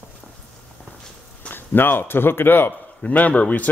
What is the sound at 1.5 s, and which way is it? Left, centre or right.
Speech, left.